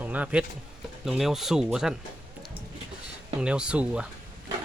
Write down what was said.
น้องหน้าเพชรน้องแนวสู่ว่าซั่น น้องแนวสู่อะ